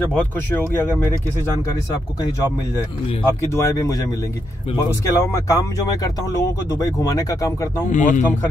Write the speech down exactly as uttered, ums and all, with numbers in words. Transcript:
बहुत खुशी होगी अगर मेरे किसी जानकारी से आपको कहीं जॉब मिल जाए, आपकी दुआएं भी मुझे मिलेंगी। उसके अलावा मैं काम जो मैं करता हूँ, लोगों को दुबई घुमाने का काम करता हूँ, बहुत कम खर्च।